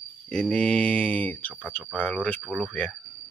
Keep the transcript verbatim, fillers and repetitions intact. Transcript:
Ini coba-coba lurus buluh ya.